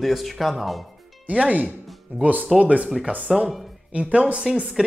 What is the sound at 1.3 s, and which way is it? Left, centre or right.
Speech, right.